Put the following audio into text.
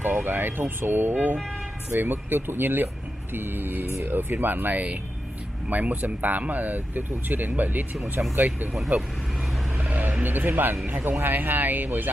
Có cái thông số về mức tiêu thụ nhiên liệu thì ở phiên bản này máy 1.8 mà tiêu thụ chưa đến 7 lít trên 100 cây đường hỗn hợp. Những cái phiên bản 2022 mới ra.